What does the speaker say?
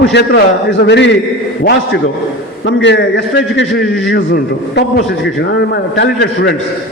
ಕ್ಷೇತ್ರ is a very vast. ಇದು ನಮಗೆ ಎಷ್ಟು ಎಜುಕೇಷನ್ ಇನ್ಸ್ಟಿಟ್ಯೂಷನ್ಸ್ ಉಂಟು, top most education, talented students.